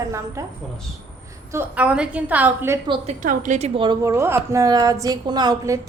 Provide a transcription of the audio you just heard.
নামটা? পলাশ। তো আমাদের কিন্তু আউটলেট, প্রত্যেকটা আউটলেটই বড় বড়। আপনারা যে কোনো আউটলেট।